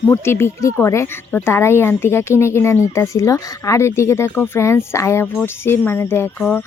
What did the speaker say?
মূর্তি বিক্রি করে, তো তারাই আন্তিকা কিনে কিনে নিতাছিল। আর এদিকে দেখো ফ্রেন্ডস আয়া পড়ছি, মানে দেখো।